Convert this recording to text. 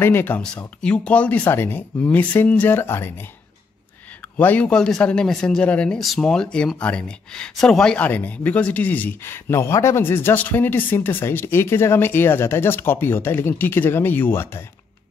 RNA comes out. You call this RNA messenger RNA. Why you call this RNA messenger RNA? Small mRNA. Sir, why RNA? Because it is easy. Now what happens is, just when it is synthesized, A के जगह में A आ जाता है, just copy होता है, लेकिन T के जगह में U आता है।